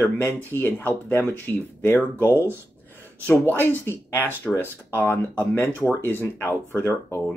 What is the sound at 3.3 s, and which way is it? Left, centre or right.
Speech, left.